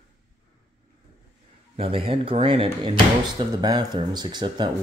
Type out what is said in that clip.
Now they had granite in most of the bathrooms except that